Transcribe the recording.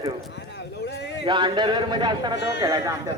या अंडरवेअर मध्ये असताना तो खेळायचा आमच्या.